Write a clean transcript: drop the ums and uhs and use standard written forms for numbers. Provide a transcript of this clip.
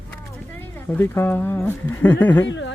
สวัสดีครับ